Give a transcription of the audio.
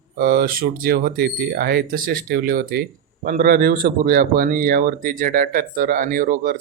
Shoot जे होते ते आहे तसेच ठेवले होते. 15 दिवसापूर्वी आपण यावरती Z78 आणि रोगर.